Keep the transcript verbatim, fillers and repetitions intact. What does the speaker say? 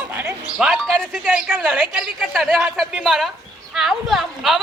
વાત કરે છે ત્યાં એક લડાઈ કરવી કે તને હાથ બી મારા? આવું આવું. હવે.